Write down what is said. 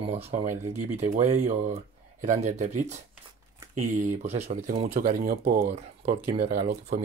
Como el Give It Away o el Under the Bridge. Y pues eso, le tengo mucho cariño por quien me regaló, que fue mi